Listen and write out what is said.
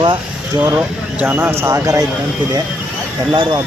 ಜೋರು ಜನ ಸಾಗರ ಇದ್ದಂತಿದೆ ಎಲ್ಲರೂ.